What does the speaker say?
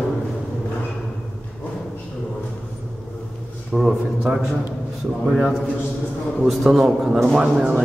Профиль также все в порядке. Установка нормальная, она.